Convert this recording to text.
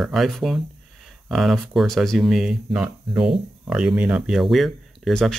iPhone. And of course, as you may not know, or you may not be aware, there's actually